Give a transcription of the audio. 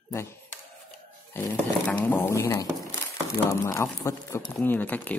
Đây thì nó sẽ tặng bộ như thế này, gồm ốc vít cũng như là các kiểu.